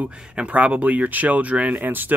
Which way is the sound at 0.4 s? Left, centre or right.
Right.